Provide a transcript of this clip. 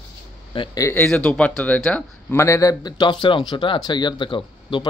এই যে দোপাট্টাটা, এটা মানে এটা টপসের অংশটা। আচ্ছা ইয়ার দেখো।